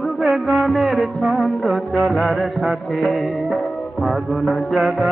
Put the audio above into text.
গানের ছন্দ চলার সাথে, ফাগুন জাগা।